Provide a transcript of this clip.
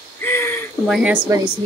My husband is